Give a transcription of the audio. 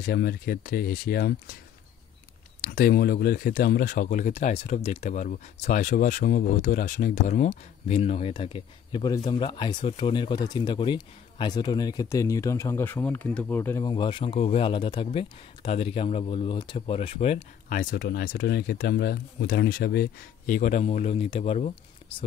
পটাশিয়ামের ক্ষেত্রে হেসিয়াম। তো এই মৌলগুলোর ক্ষেত্রে আমরা সকল ক্ষেত্রে আইসোটোপ দেখতে পারবো। সো আইসোবার সমূহ ভৌত রাসায়নিক ধর্ম ভিন্ন হয়ে থাকে। এরপরে যদি আমরা আইসোটোনের কথা চিন্তা করি, আইসোটোনের ক্ষেত্রে নিউট্রন সংখ্যা সমান কিন্তু প্রোটন এবং ভর সংখ্যা উভয় আলাদা থাকবে, তাদেরকে আমরা বলবো হচ্ছে পরস্পরের আইসোটোন। আইসোটোনের ক্ষেত্রে আমরা উদাহরণ হিসাবে এই কটা মৌল নিতে পারবো। সো